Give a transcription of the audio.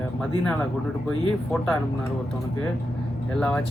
மதீனாவில் கொண்டுட்டு போய் ஃபோட்டோ அனுப்புனார் ஒருத்தவனுக்கு. எல்லா வாட்சும்.